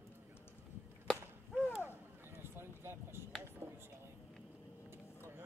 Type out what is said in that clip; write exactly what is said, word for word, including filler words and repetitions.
You know, it's funny, we got a questionnaire from U C L A.